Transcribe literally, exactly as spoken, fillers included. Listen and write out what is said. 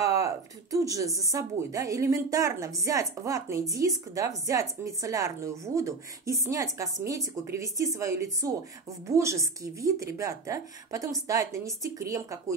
Тут же за собой, да, элементарно взять ватный диск, да, взять мицеллярную воду и снять косметику, привести свое лицо в божеский вид, ребят, да, потом встать, нанести крем какой-нибудь.